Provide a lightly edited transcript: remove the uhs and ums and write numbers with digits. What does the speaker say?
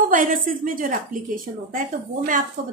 Viruses में जो replication होता है तो वो मैं आपको।